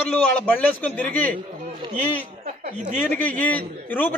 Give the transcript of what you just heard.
వాళ్ళ బళ్ళేసుకుని తిరిగి దీనికి ఈ రూపు.